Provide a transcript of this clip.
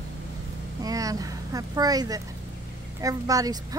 And I pray that everybody's